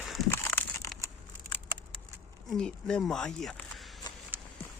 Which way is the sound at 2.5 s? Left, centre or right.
Centre.